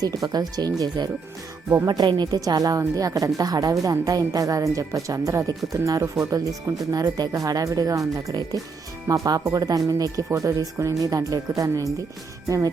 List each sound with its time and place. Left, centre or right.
0.0 s speech: right
1.9 s a woman's voice: right
6.9 s a woman's voice: right